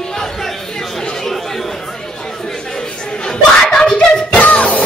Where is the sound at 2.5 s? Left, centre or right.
Centre.